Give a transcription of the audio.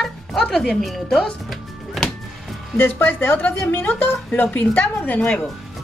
Otros 10 minutos. Después de otros 10 minutos los pintamos de nuevo.